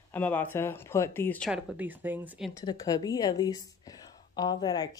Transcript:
I'm about to try to put these things into the cubby, at least all that I